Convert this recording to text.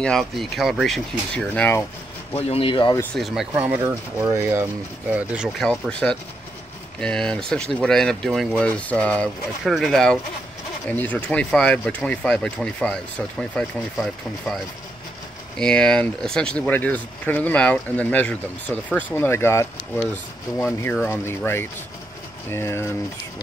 Out the calibration cubes here. Now, what you'll need obviously is a micrometer or a digital caliper set. And essentially what I ended up doing was I printed it out, and these are 25 by 25 by 25. So 25, 25, 25. And essentially what I did is printed them out and then measured them. So the first one that I got was the one here on the right. And